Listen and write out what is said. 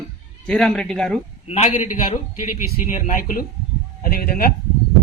జయరామరెడ్డి గారు, నాగిరెడ్డి గారు TDP senior నాయకులు, అదేవిధంగా.